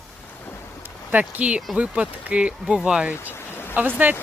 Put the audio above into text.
Такі випадки бувають. А ви знаєте,